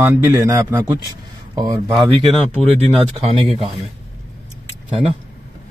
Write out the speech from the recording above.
भी लेना है अपना कुछ, और भाभी के ना पूरे दिन आज खाने के काम है, है ना।